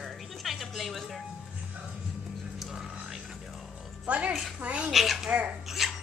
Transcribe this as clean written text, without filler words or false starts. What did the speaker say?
Are you trying to play with her? I know. Butter's playing with her.